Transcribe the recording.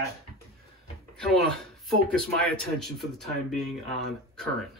I kind of want to focus my attention for the time being on current.